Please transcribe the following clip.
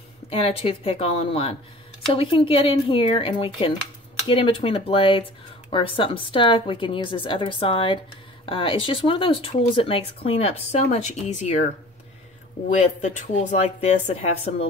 and a toothpick all in one. So we can get in here and we can get in between the blades, or if something's stuck, we can use this other side. It's just one of those tools that makes cleanup so much easier with the tools like this that have some